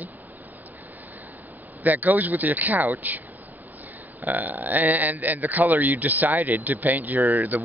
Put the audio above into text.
that goes with your couch, and the color you decided to paint the